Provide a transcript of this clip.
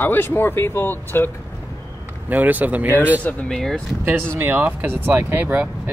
I wish more people took notice of the mirrors. Notice of the mirrors. Pisses me off because it's like, hey bro,